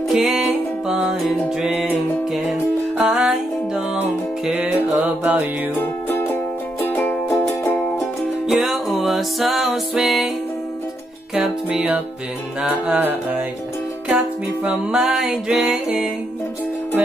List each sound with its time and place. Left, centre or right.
0.1 s music: centre
3.0 s music: centre
5.0 s music: right
6.9 s music: left
8.5 s music: centre
11.3 s music: centre
12.6 s music: centre
14.0 s music: centre